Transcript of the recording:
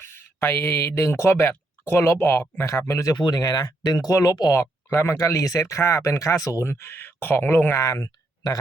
ไปดึงขั้วแบตขั้วลบออกนะครับ ไม่รู้จะพูดยังไงนะ ดึงขั้วลบออกแล้วมันก็รีเซ็ตค่าเป็นค่าศูนย์ของโรงงานนะ